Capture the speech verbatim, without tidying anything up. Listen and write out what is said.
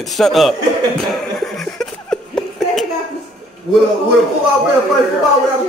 Shut up. Will a, will a football player play football without a